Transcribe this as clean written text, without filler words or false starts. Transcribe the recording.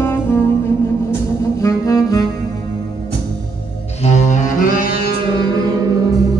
(no speech)